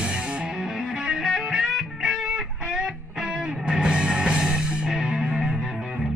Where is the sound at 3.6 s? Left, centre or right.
Centre.